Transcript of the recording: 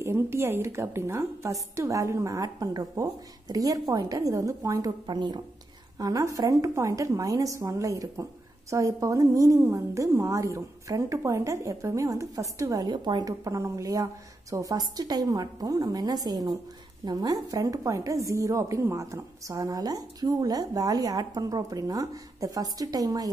எம்டியாக இருக்குது அப்படின்னா ஃபஸ்ட்டு வேல்யூ நம்ம ஆட் பண்ணுறப்போ ரியர் பாயிண்டர் இதை வந்து பாயிண்ட் அவுட் பண்ணிடும். ஆனால் ஃப்ரண்ட் பாயிண்டர் -1ல் இருக்கும். ஸோ இப்போ வந்து மீனிங் வந்து மாறிடும். ஃப்ரண்ட் பாயிண்டர் எப்போவுமே வந்து first value point out பண்ணணும் இல்லையா? So first time மட்டும் நம்ம என்ன செய்யணும், நம்ம front pointer 0 அப்படின்னு மாற்றணும். ஸோ அதனால் க்யூவில் வேல்யூ ஆட் பண்ணுறோம் அப்படின்னா இந்த ஃபஸ்ட்டு டைமாக.